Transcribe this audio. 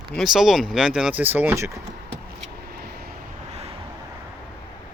Ну і салон, гляньте на цей салончик.